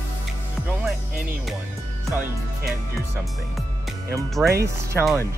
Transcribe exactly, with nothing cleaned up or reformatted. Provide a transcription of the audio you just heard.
So don't let anyone tell you you can't do something. Embrace challenges.